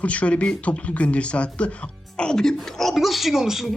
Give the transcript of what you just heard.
Şöyle bir topluluk gönderisi attı. Abi, abi nasıl inanırsın?